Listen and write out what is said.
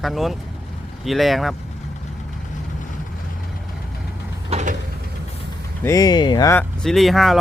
คันนู้น ขี่แรงนะครับ นี่ฮะซีรีส์